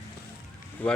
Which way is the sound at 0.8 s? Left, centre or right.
Centre.